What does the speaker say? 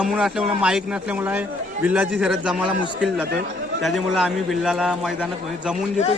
जमून असल्यामुळे, माईक नसल्यामुळे बिल्लाची शर्यत जमायला मुश्किल जातोय. त्याच्यामुळे आम्ही बिल्लाला मैदानात म्हणजे जमून देतो.